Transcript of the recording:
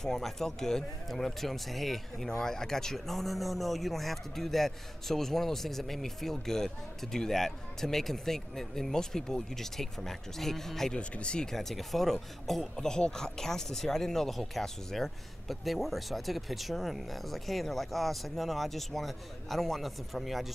For him, I felt good. I went up to him and said, hey, you know, I got you. No, no, no, no, you don't have to do that. So it was one of those things that made me feel good to do that, to make him think. And most people, you just take from actors. Hey, how you doing? It's good to see you. Can I take a photo? Oh, the whole cast is here. I didn't know the whole cast was there, but they were. So I took a picture and I was like, hey, and they're like, oh, it's like, no, no, I just want to, I don't want nothing from you. I just